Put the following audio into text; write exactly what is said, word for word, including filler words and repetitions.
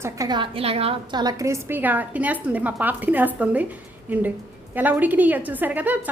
చక్కగా ఇలాగా చాలా క్రిస్పీగా తినేస్తుంది మా పాప, తినేస్తుంది. అండ్ ఎలా ఉడికినాయో చూసారు కదా.